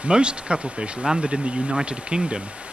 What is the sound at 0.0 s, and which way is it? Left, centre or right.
Speech, right.